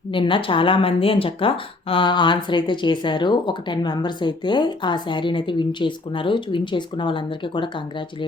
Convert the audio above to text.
నిన్న చాలామంది అని చక్క ఆన్సర్ అయితే చేశారు. ఒక 10 మెంబర్స్ అయితే ఆ శారీని అయితే విన్ చేసుకున్నారు. విన్ చేసుకున్న వాళ్ళందరికీ కూడా కంగ్రాచులేషన్.